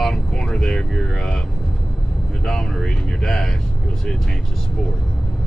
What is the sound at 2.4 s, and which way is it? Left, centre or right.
Speech, centre.